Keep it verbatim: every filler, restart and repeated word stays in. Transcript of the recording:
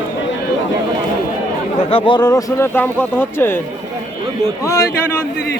দেখা, বড় রসুনের দাম কত হচ্ছে? ওই।